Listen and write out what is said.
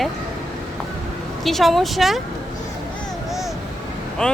কি সমস্যা?